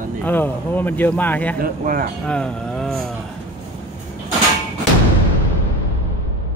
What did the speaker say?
เออเพราะว่ามันเยอะมากใช่ไหม เยอะมาก เออ